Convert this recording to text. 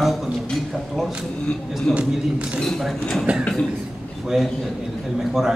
Con 2014, este 2016 prácticamente fue el mejor año.